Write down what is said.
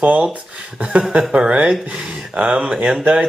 Fault. All right, and